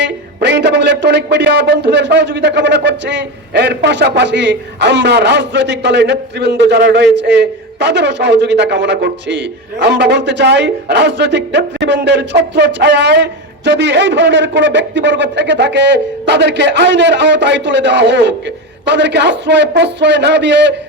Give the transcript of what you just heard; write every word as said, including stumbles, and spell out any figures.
Print এবং electronic media বন্ধুদের সহযোগিতা কামনা করছি। এর পাশাপাশি আমরা রাজনৈতিক দলের নেতৃবৃন্দ যারা রয়েছে তাদেরও সহযোগিতা কামনা করছি। আমরা বলতে চাই, রাজনৈতিক নেতৃবৃন্দের ছত্র ছায়ায় যদি এই ধরনের কোন ব্যক্তিবর্গ থেকে থাকে, তাদেরকে আইনের আওতায় তুলে দেওয়া হোক। তাদেরকে আশ্রয় প্রশ্রয় না দিয়ে।